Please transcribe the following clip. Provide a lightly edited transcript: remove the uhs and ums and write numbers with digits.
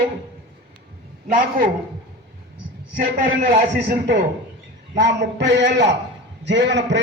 నాకు సీతారాం గారి ఆశీస్సులతో నా 30 ఏళ్ల జీవన.